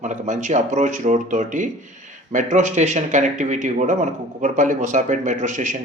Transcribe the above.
మనకు మంచి approach road తోటి metro station connectivity కూడా మనకు కూకట్పల్లి మూసాపేట్ మెట్రో స్టేషన్.